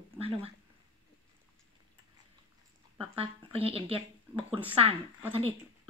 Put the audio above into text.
มาลงมา ป้า พ่อใหญ่เอ็นเดียด บักขุนช้าง บ่ทันได้